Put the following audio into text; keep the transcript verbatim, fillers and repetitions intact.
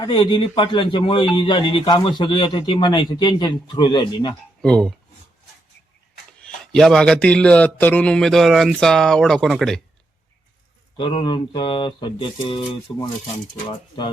आता हे दिलीप पाटलांच्यामुळे ही झालेली कामं सगळी आता ते म्हणायचं त्यांच्या थ्रू झाली ना. हो. या भागातील अ, तरुण उमेदवारांचा ओढा कोणाकडे? तरुणांचा सध्या तर तुम्हाला सांगतो आता.